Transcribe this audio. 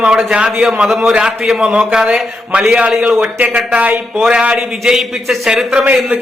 അവിടെ ജാതിയോ മതമോ രാഷ്ട്രീയമോ നോക്കാതെ മലയാളികൾ ഒറ്റക്കെട്ടായി പോരാടി വിജയിപ്പിച്ച ചരിത്രമേ ഇന്ന്.